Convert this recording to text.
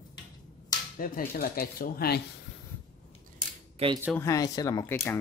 Tiếp theo sẽ là cây số 2. Cây số 2 sẽ là một cây cần.